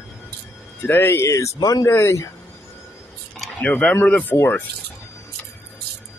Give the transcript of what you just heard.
Today is Monday, November the 4th.